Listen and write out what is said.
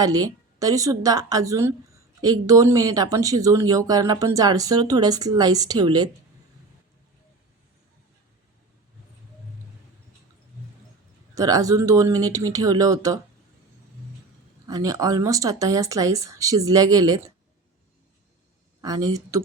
आली तरीसुद्धा अजून 1-2 मिनिट आपण शिजवून घेऊ, कारण आपण जाडसर थोड्या स्लाईस ठेवलेत. तर अजून 2 मिनिट मी ठेवलं होतं आणि ऑलमोस्ट आता ह्या स्लाईस शिजल्या गेलेत आणि तूप.